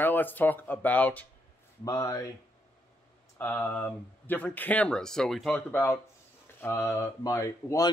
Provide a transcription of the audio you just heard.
Now let's talk about my different cameras. So we talked about my one.